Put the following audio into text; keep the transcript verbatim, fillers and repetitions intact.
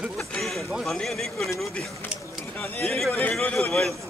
Pa nije niko ni nudio. Nije niko ni nudio dvadeset.